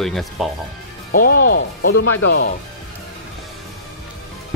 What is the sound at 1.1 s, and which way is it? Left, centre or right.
Speech, left.